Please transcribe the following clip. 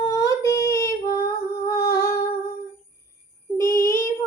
దేవా. దేవా.